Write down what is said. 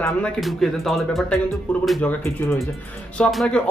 রান্নাকে ঢুকিয়ে দেন, তাহলে ব্যাপারটা কিন্তু পুরোপুরি জগা খিচুড়ি হয়ে যায়। সো আপনাকে